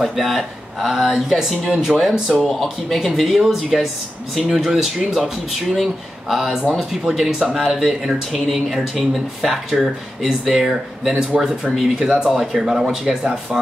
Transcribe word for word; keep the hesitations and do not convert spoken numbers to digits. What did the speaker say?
Like that. Uh, you guys seem to enjoy them, so I'll keep making videos. You guys seem to enjoy the streams, I'll keep streaming. Uh, as long as people are getting something out of it, entertaining, entertainment factor is there, then it's worth it for me because that's all I care about. I want you guys to have fun.